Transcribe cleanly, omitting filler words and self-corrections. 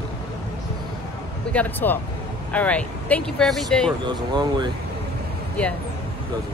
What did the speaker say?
We got to talk. All right. Thank you for everything. Support goes a long way. Yes. Goes a